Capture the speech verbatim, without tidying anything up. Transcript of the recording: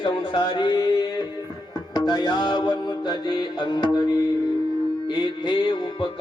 संसारी दयावंत जे अंतरी, येथे उपकार.